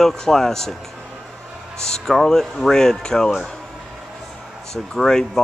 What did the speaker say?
Classic, scarlet red color. It's a great